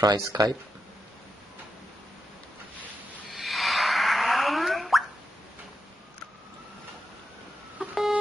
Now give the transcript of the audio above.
Try Skype.